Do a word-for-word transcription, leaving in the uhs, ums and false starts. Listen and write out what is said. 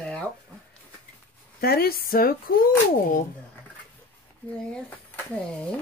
Out. That is so cool. And, uh, last thing.